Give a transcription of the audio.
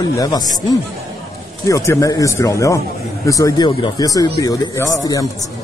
Halve Vesten. Det er jo til og med Australia. Hvis du har geografi, så blir jo det ekstremt.